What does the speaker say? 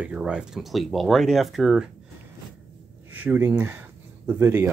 Figure arrived complete. Well, right after shooting the video,